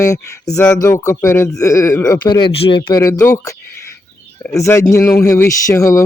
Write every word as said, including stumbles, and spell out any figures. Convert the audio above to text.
Задок оперед, е, опереджує передок, задні ноги вище голови.